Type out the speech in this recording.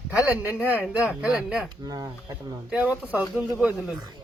খাইলেন না? হ্যাঁ, ইন্দা খাইলেন না? না, খাইতাম না। তে অত সাজ দিন দিব দিলেন।